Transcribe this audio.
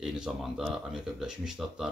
Eyni zamanda Amerika Birləşmiş Ştatları.